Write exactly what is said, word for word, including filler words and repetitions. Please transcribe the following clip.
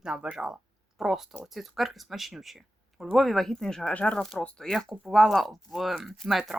Обожала. Просто оці цукерки смачнючі. У Львові вагітний жерла просто. Я їх купувала в метро.